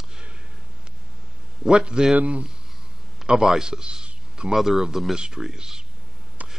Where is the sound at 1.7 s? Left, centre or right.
Right.